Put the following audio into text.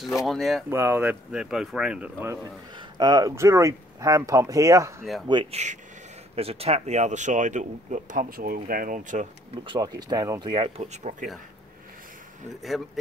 On yet? Well, they're both round at the moment. Auxiliary hand pump here, which there's a tap the other side that pumps oil down onto, looks like it's down onto the output sprocket. Yeah.